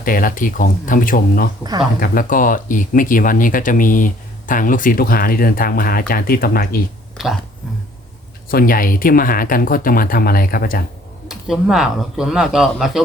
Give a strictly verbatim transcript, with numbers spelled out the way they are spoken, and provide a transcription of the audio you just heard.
แต่ลัทธิของท่านผู้ชมเนาะ ถูกต้อง นะครับแล้วก็อีกไม่กี่วันนี้ก็จะมีทางลูกศิษย์ลูกหาที่เดินทางมาหาอาจารย์ที่ตำหนักอีก จ้ะอืม ส่วนใหญ่ที่มาหากันก็จะมาทำอะไรครับอาจารย์ ส่วนมากหรอกส่วนมากก็มาเสริม